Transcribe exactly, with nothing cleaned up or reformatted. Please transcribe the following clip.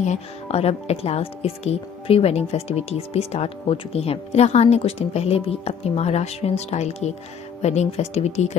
हैं और अब एट लास्ट इसकी pre wedding festivities भी स्टार्ट हो चुकी हैं। इरा खान ने कुछ दिन पहले भी अपनी महाराष्ट्रियन स्टाइल की एक वेडिंग फेस्टिविटी।